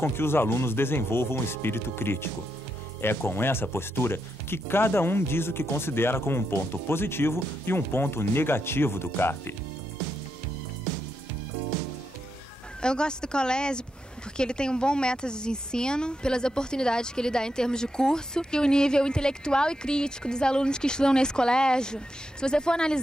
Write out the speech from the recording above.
Com que os alunos desenvolvam um espírito crítico. É com essa postura que cada um diz o que considera como um ponto positivo e um ponto negativo do CAP. Eu gosto do colégio porque ele tem um bom método de ensino. Pelas oportunidades que ele dá em termos de curso. E o nível intelectual e crítico dos alunos que estudam nesse colégio, se você for analisar.